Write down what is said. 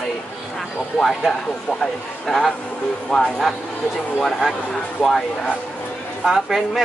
ควายนะควายนะฮะกระบือควายนะไม่ใช่งัวนะฮะกระบือควายนะฮะ เป็นแม่